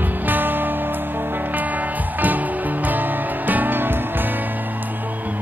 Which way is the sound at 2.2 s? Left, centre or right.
Right.